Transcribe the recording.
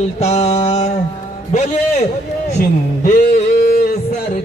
बोलिए शिंदे.